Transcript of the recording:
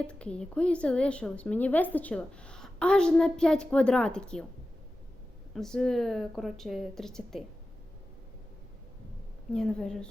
Нитки, якої залишилось, мені вистачило аж на 5 квадратиків. З, коротше, 30. Я не вижу.